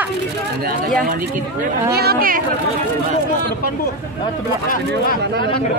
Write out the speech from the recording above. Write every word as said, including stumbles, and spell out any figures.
Agak-agak ya. Dikit. Iya, oke. Bu, ke depan, Bu. Ke belakang.